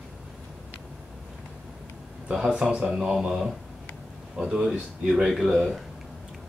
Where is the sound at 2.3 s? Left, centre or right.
Centre.